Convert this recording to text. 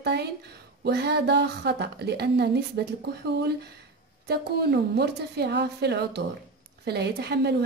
وهذا خطأ لأن نسبة الكحول تكون مرتفعة في العطور فلا يتحملها.